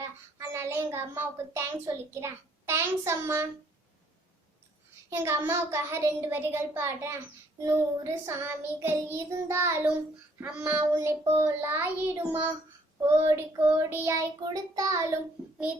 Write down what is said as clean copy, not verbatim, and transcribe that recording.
அதனால எங்கள் அம்மாவுக்கு thanks சொல்லிக்கிறேன். Thanks அம்மா. எங்கள் அம்மாவுக்காக ரெண்டு வரிகள் பாடுறேன். 100 சாமிகள் இருந்தாலும் அம்மா உன்னை போலாயிடுமா? கோடி கோடியாய் கொடுத்தாலும் நீ.